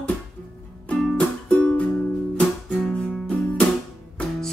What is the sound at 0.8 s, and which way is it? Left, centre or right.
Music, centre.